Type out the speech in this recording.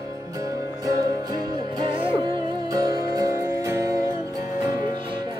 To hand.